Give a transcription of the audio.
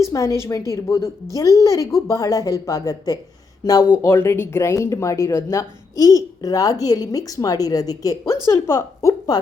Management ಇರ್ಬೋದು, ಎಲ್ಲರಿಗೂ ಬಹಳ ಹೆಲ್ಪ್ ಆಗತ್ತೆ. ನಾವು ಆಲ್ರೆಡಿ ಗ್ರೈಂಡ್ ಮಾಡಿರೋದನ್ನ ಈ ರಾಗಿಯಲ್ಲಿ ಮಿಕ್ಸ್ ಮಾಡಿರೋದಕ್ಕೆ ಒಂದು ಸ್ವಲ್ಪ ಉಪ್ಪು.